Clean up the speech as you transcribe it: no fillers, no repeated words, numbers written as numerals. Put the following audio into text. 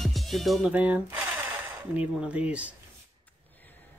If you're building a van, you need one of these.